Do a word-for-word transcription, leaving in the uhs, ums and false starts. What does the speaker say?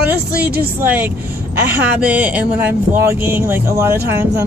Honestly, just like a habit, and when I'm vlogging, like a lot of times I'm